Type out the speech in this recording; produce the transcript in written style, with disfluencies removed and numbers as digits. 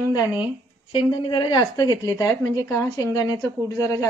शेंगदाणे जरा जास्त घेतलेत आहेत, म्हणजे का शेंगदाण्याचं कूट जरा जास्त.